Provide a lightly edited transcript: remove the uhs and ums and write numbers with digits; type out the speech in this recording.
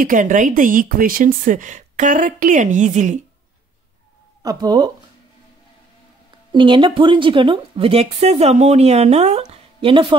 You can write the equations correctly and easily. அப்போது நீங்கள் என்ன புரிஞ்சுக்கணும்? வித் எக்ஸஸ் அமோனியானா என்ன?